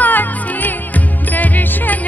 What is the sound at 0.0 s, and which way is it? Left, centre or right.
Music, left.